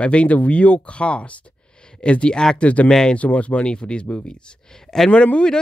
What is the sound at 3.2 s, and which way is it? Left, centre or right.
Speech, left.